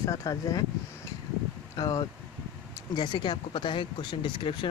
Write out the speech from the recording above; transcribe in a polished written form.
साथ हाजिर हैं। और जैसे कि आपको पता है, क्वेश्चन डिस्क्रिप्शन।